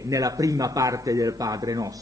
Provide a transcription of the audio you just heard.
Nella prima parte del Padre Nostro.